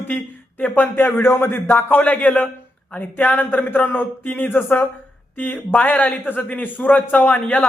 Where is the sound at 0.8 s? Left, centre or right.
Left.